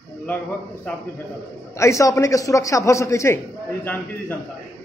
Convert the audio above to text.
लगभग स्टाफ के भेटल छै। एहिसँ अपनेके सुरक्षा भऽ सकै छै? ई जानकी जी जनता।